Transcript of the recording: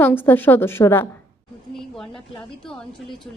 সংস্থার সদস্যরা। ভূতনি বন্যা প্লাবিত অঞ্চলে চলে।